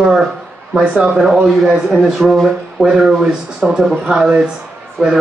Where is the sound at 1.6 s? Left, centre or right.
Centre.